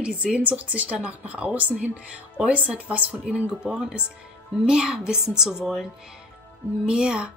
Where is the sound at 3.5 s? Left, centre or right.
Centre.